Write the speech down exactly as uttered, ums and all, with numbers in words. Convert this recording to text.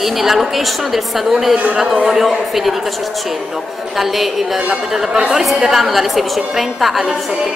Nella location del Salone dell'Oratorio Federica Cerciello. Dalle, il, i laboratori si terranno dalle sedici e trenta alle diciotto e trenta.